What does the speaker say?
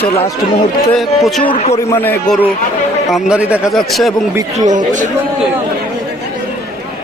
Last মুহূর্তে প্রচুর পরিমাণে গরু আমদানি দেখা যাচ্ছে এবং বিক্রিও হচ্ছে।